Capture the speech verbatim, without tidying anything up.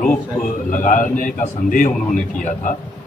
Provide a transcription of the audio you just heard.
आरोप लगाने का संदेह उन्होंने किया था।